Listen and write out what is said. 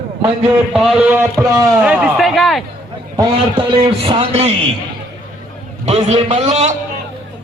म्हणजे बाळू आपला दिसतंय काय? पवार तालीम सांगली, बिजली मल्ला.